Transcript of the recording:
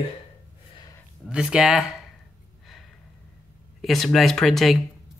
This guy. He has some nice printing.